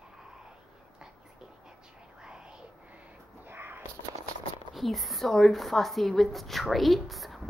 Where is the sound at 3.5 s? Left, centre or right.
Right.